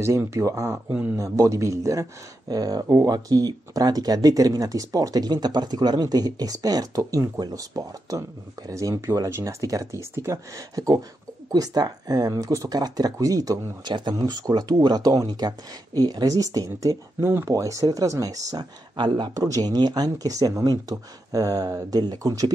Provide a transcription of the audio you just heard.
Esempio a un bodybuilder o a chi pratica determinati sport e diventa particolarmente esperto in quello sport, per esempio la ginnastica artistica. Ecco, questo carattere acquisito, una certa muscolatura tonica e resistente, non può essere trasmessa alla progenie anche se al momento del concepimento.